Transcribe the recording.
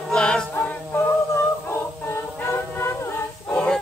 Last.